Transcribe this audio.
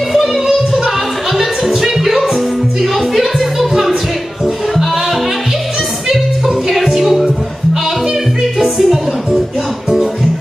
Before you move to that, a little tribute to your beautiful country. And if the spirit compels you, feel free to sing along. Yeah, okay.